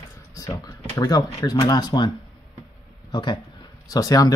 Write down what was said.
So here we go. Here's my last one. Okay, so see how I'm doing?